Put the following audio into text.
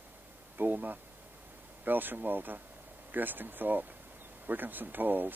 Bulmer, Belsham Walter, Gestingthorpe, Wickham St Paul's,